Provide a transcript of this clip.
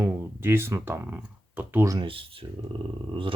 Дійсно там потужність.